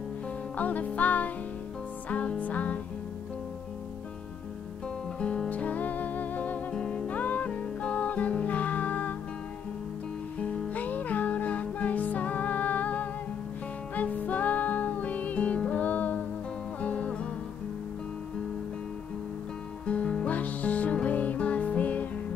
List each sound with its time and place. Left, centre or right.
0.6 s music: left
5.2 s music: centre
5.5 s music: left
6.7 s music: centre
10.4 s music: left
19.9 s music: centre